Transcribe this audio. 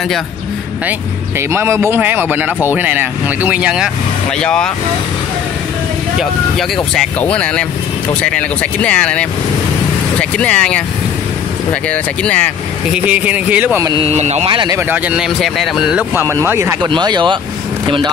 Anh chưa? Đấy, thì mới 4 tháng mà bình nó đã phù thế này nè. Là cái nguyên nhân á là do cái cục sạc cũ nè anh em. Cục sạc này là cục sạc 9A nè anh em. Cục sạc 9A nha. Cục sạc 9A. Khi lúc mà mình nổ máy lên để mình đo cho anh em xem, đây là mình lúc mà mình mới vừa thay cái bình mới vô á thì mình đo.